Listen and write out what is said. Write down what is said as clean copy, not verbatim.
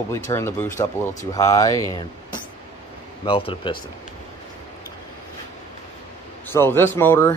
Probably turned the boost up a little too high and melted a piston. So this motor